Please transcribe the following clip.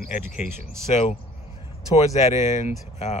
Education. So towards that end,